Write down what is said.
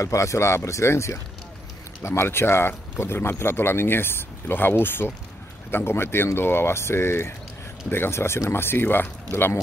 El Palacio de la Presidencia. La marcha contra el maltrato a la niñez y los abusos que están cometiendo a base de cancelaciones masivas de la mujer.